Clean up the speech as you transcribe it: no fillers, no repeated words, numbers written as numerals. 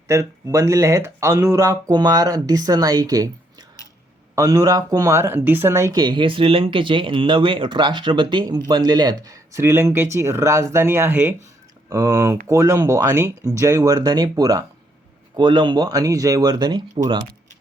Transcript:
तर बनलेले आहेत अनुरा कुमार दिसनाईके. अनुरा कुमार दिसनाईके हे श्रीलंकेचे नवे राष्ट्रपती बनलेले आहेत. श्रीलंकेची राजधानी आहे कोलंबो आणि जयवर्धनेपुरा. कोलंबो आणि जयवर्धनेपुरा.